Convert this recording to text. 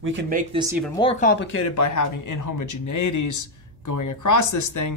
We can make this even more complicated by having inhomogeneities going across this thing.